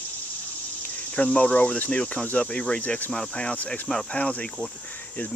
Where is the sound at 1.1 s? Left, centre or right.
Left.